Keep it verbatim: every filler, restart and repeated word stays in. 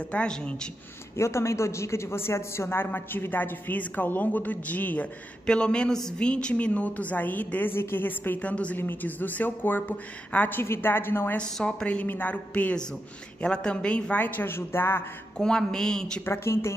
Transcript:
Tá, gente? Eu também dou dica de você adicionar uma atividade física ao longo do dia, pelo menos vinte minutos aí, desde que respeitando os limites do seu corpo. A atividade não é só para eliminar o peso, ela também vai te ajudar com a mente, para quem tem